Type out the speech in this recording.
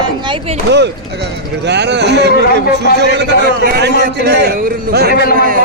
కుందూరు రాంగోపాల్ రెడ్డి గారు, సిరివెల్ల మండలం.